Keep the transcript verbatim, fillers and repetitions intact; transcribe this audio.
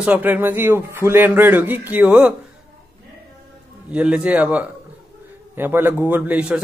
सफ्टवेयरमा चाहिँ यो full Android हो कि के हो, यसले चाहिँ अब यहाँ पहिला Google play store.